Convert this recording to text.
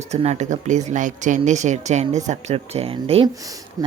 చూస్తున్నట్టుగా please like చేయండి, share చేయండి, సబ్స్క్రైబ్ చేయండి.